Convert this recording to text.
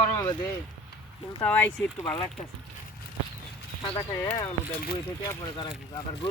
গরমের মধ্যে কিন্তু তাও আইসি, একটু ভালো লাগতেছে। সাদা খাই, হ্যাঁ, অল্প টাইম বই থেকে পরে তারা আবার।